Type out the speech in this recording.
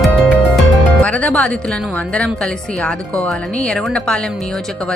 వరద బాధితులను అందరం కలిసి ఆదుకోవాలని ఎర్రగొండపాలెం నియోజకవర్గ.